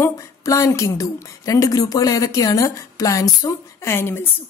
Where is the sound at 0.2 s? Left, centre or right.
Left.